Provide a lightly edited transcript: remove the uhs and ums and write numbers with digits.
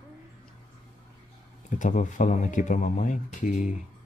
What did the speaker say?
Eu tava falando aqui pra mamãe que